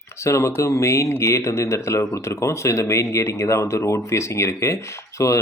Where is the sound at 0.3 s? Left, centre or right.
Left.